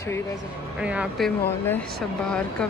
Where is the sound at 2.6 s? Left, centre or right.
Centre.